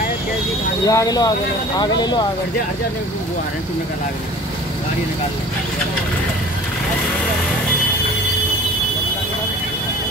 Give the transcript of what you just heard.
ये आगे लो, आगे लो, आगे ले लो, आगे। वो आ रहे हैं, तुम निकाल आगे, गाड़ी निकाल।